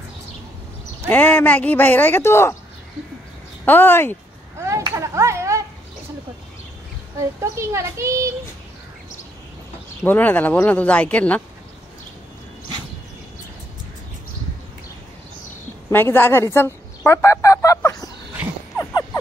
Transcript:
ए Maggi, बाहेर आहे का तू? होय. तो किंग आला, किंग. बोलू ना त्याला, बोल ना, तुझं ऐकेल ना. मॅगी, जा घरी, चल, पळ पळ पळ पळ पळ.